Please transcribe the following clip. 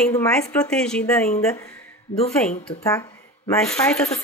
Sendo mais protegida ainda do vento, tá? Mas faz essa